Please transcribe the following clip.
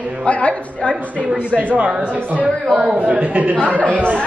I would stay where you guys are. Stay where you are.